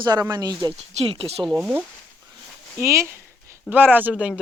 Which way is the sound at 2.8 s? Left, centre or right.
Right.